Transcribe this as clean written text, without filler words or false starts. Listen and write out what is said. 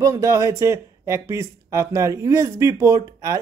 এবং দেওয়া হয়েছে এক পিস আপনার ইউএসবি পোর্ট। আর